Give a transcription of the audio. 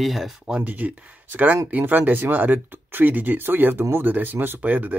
Have one digit. Sekarang in front decimal ada three digit. So you have to move the decimal supaya the